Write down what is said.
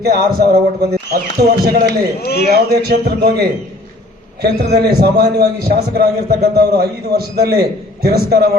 6,000 vote ಬಂದಿದೆ. 10 ವರ್ಷಗಳಲ್ಲಿ ನೀವು ಯಾವುದೇ ಕ್ಷೇತ್ರಕ್ಕೆ ಹೋಗಿ, ಕ್ಷೇತ್ರದಲ್ಲಿ ಸಾಮಾನ್ಯವಾಗಿ ಶಾಸಕರಾಗಿರ್ತಕ್ಕಂಥವ್ರು 5 ವರ್ಷದಲ್ಲಿ ತಿರಸ್ಕಾರ.